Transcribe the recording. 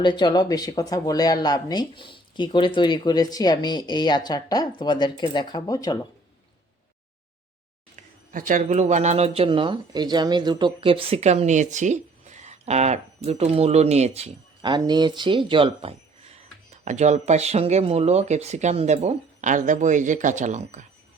চলো, বেশি কথা বলে আর লাভ নেই। কি করে তৈরি করেছি আমি এই আচারটা তোমাদেরকে দেখাবো, চলো। আচারগুলো বানানোর জন্য এই যে আমি দুটো ক্যাপসিকাম নিয়েছি আর দুটো মূলো নিয়েছি আর নিয়েছি জলপাই। আর জলপাইয়ের সঙ্গে মূলো ক্যাপসিকাম দেব, আর দেবো এই যে কাঁচা লঙ্কা।